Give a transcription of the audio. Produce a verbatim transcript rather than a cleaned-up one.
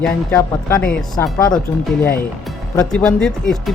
यांच्या पथकाने सापळा रचून केले आहे. प्रतिबंधित एस टी.